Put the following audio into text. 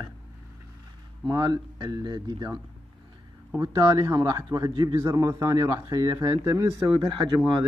مال الديدان، وبالتالي هم راح تروح تجيب جزر مرة ثانية وراح تخليها. فانت من تسوي بهالحجم هذا.